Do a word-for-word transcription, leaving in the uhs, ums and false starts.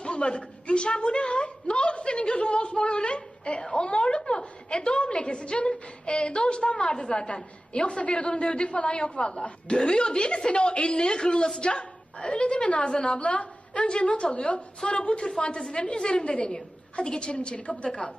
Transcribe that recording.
Bulmadık. Gülşen, bu ne hal? Ne oldu senin gözün mosmor öyle? E, o morluk mu? E, doğum lekesi canım. E, doğuştan vardı zaten. Yoksa Feridun'un dövdüğü falan yok vallahi. Dövüyor değil mi seni o elleri kırılasıca? Öyle deme Nazan abla. Önce not alıyor, sonra bu tür fantezilerini üzerimde deniyor. Hadi geçelim içeri, kapıda kaldı.